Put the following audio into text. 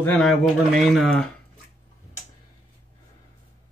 Then I will remain.